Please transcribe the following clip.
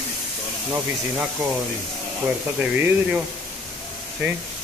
Una oficina con puertas de vidrio, ¿sí?